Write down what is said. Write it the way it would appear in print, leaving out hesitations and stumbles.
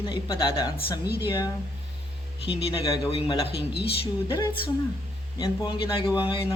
Na ipadadaan sa media, hindi na gagawing malaking issue, diretso na. Yan po ang ginagawa ngayon ng